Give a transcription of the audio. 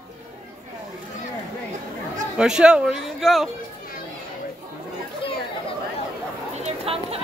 Marshall, where are you gonna go?